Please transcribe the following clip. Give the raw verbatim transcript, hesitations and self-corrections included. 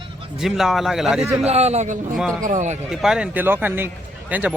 Gym लावा लागेल आधी तुला. आधी जिम लावावं लागेल, नंतर मग करावं लागेल. ते पाहिले ना ते लोकांनी त्यांच्या.